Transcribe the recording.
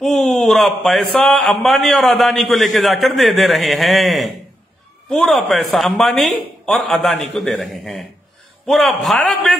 पूरा पैसा अंबानी और अदानी को लेके जाकर दे दे रहे हैं। पूरा पैसा अंबानी और अदानी को दे रहे हैं। पूरा भारत बेच।